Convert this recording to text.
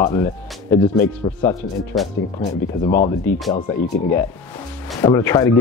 And it just makes for such an interesting print because of all the details that you can get. I'm going to try to give